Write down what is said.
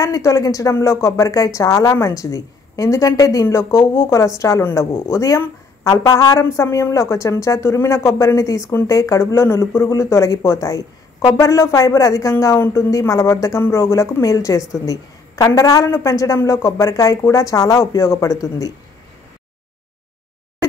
తొలగించడంలో కొబ్బరికాయ చాలా మంచిది. ఎందుకంటే దీనిలో కొవ్వు, కొలెస్ట్రాల్ ఉండవు. ఉదయం అల్పాహారం సమయంలో ఒక చెంచా తురిమిన కొబ్బరిని తీసుకుంటే కడుపులో నులుపురుగులు తొలగిపోతాయి. కొబ్బరిలో ఫైబర్ అధికంగా ఉంటుంది. మలబద్ధకం రోగులకు మేలు చేస్తుంది. కండరాలను పెంచడంలో కొబ్బరికాయ కూడా చాలా ఉపయోగపడుతుంది.